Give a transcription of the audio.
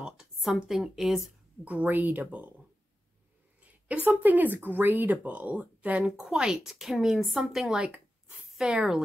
Something is gradable. If something is gradable, then quite can mean something like fairly.